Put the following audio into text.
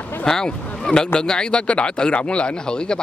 Không, đừng đừng ấy tới, cứ đợi tự động nó lại nó hửi cái tay.